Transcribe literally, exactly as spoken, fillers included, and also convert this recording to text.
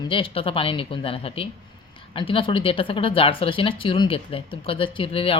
म्हणजे एक्स्ट्राचं पाणी निघून जाण्यासाठी. आणि ती ना थोडी देठासकट जाडसर अशी ना चिरून घेतलं आहे. तुमका जर चिरलेली.